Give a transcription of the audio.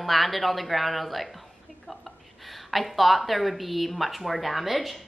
Landed on the ground, I was like, oh my gosh. I thought there would be much more damage.